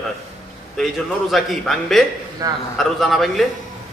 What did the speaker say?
হয়। তো এই জন্য রোজা কি ভাঙবে না। আর রোজা না ভাঙলে?